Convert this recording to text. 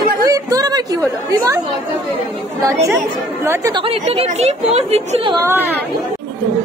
তোর আবার কি হলো? তুই বল। লজ্জা লজ্জা, তখন একটু আগে কি পোজ দিচ্ছিল বাবা।